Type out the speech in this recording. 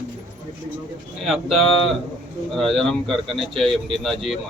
आणि आत्ता राजाराम कारखान्याच्या MDना जी.